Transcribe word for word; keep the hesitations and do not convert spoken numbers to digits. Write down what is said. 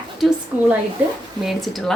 To സ്കൂളായിട്ട് മേടിച്ചിട്ടുള്ള.